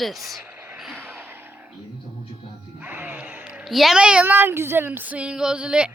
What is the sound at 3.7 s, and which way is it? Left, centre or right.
Speech, centre.